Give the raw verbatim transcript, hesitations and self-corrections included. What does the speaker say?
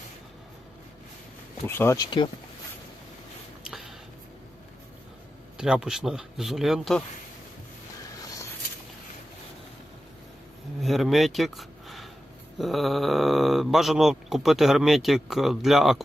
Кусачки. Тряпочна ізолента. Герметик. Бажано купити герметик для.